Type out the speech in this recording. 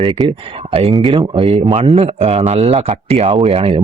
എങ്കിലും ഈ മണ്ണ് നല്ല കട്ടിയാവുകയാണ്.